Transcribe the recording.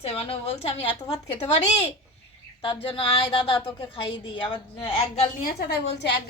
মানে বলছে আমি এত ভাত খেতে পারি, তার জন্য আয় দাদা তোকে খাইয়ে দিই। আবার এক গাল নিয়েছে, তাই বলছে এক।